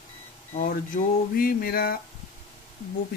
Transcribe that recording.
और जो भी मेरा वो।